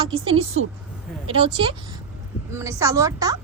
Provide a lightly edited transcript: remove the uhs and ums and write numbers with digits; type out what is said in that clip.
Pakistani sweet, এটা হচ্ছে মানে সালোয়ারটা।